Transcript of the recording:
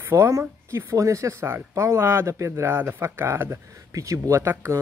Forma que for necessário. Paulada, pedrada, facada, pitbull atacando.